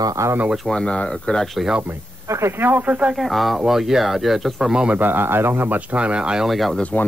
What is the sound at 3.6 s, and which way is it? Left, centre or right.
Speech, centre.